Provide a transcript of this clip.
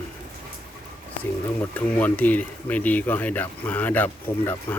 สิ่งทั้งหมดทั้งมวลที่ไม่ดีก็ให้ดับมหาดับอมดับมหา